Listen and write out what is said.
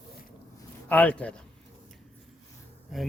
Alter.